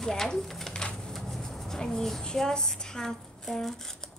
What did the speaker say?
Again. And you just have to.